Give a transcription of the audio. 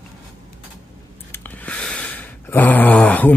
Who